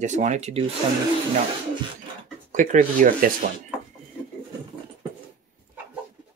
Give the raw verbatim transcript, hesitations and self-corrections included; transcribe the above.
Just wanted to do some, you know, quick review of this one.